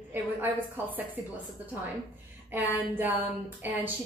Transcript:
I was called Sexy Bliss at the time. And she